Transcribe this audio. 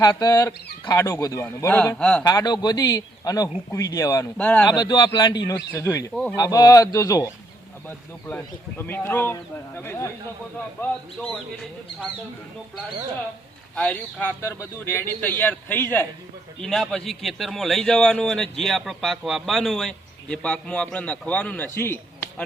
ખાતર ખાડો ગોદવાનો, બરોબર? હા. ખાડો ગોદી અને હુકવી દેવાનું. આ બધો આ પ્લાન્ટ ઈનો જ છે, જોઈ લો. આ બધો જો, આ બધો પ્લાન્ટ. તો મિત્રો, તમે જોઈ શકો છો, આ બધો ઓર્ગેનિક ખાતર નો પ્લાન્ટ છે. આ રહ્યું ખાતર બધું રેડી તૈયાર થઈ જાય એના પછી ખેતરમાં લઈ જવાનું અને જે આપણે પાક વાવવાનો હોય એ પાકમાં આપણે નખવાનું નથી.